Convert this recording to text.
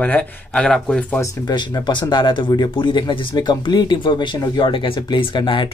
है। अगर आपको फर्स्ट इंप्रेशन में पसंद आ रहा है तो वीडियो पूरी देखना, जिसमें कंप्लीट इन्फॉर्मेशन होगी ऑर्डर कैसे प्लेस करना है।